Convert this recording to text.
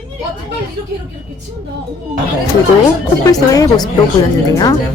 그리고 코뿔소의 모습도 보였는데요.